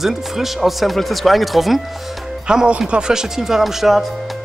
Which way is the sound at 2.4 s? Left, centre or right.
Centre.